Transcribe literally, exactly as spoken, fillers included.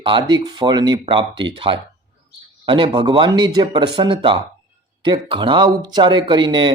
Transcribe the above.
આદિક ફળની પ્રાપ્તિ થાય અને ભગવાનની જે પ્રસન્નતા તે ઘણા ઉપચારે કરીને.